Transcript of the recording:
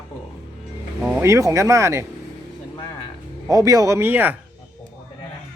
ผม อ๋ออันนี้เป็นของยันมาเนี่ย เงินมา อ๋อเบี้ยวก็มีอ่ะ ครับผมโอนไปแล้วนะ